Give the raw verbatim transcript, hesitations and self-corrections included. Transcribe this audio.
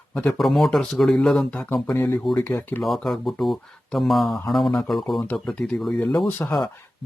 ಮತ್ತೆ ಪ್ರಮೋಟರ್ಸ್ಗಳು ಇಲ್ಲದಂತಹ ಕಂಪನಿಯಲ್ಲಿ ಹೂಡಿಕೆ ಹಾಕಿ ಲಾಕ್ ಆಗ್ಬಿಟ್ಟು ತಮ್ಮ ಹಣವನ್ನ ಕಳ್ಕೊಳ್ಳುವಂತಹ ಪ್ರತೀತಿಗಳು, ಇದೆಲ್ಲವೂ ಸಹ.